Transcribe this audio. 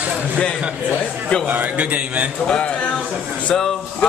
Game. What? Good one. All right, good game, man. All right. So.